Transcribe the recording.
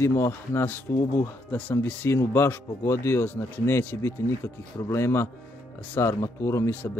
Vidimo na stubu da sam visinu baš pogodio, znači neće biti nikakvih problema sa armaturom i sa